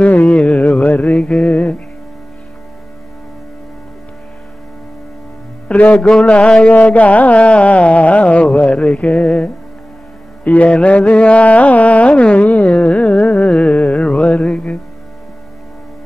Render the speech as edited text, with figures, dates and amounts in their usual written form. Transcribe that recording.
வருக. ரகுநாயகா வருக, எனது ஆருயிர் வருக.